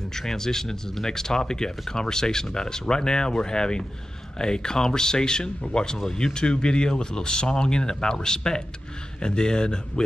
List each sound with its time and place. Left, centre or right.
0.1 s speech: centre